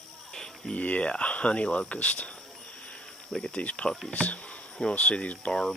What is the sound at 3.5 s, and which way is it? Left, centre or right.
Speech, left.